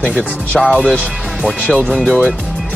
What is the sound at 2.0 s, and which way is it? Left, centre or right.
Speech, right.